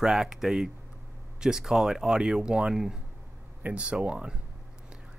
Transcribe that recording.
Track, they just call it audio 1 and so on.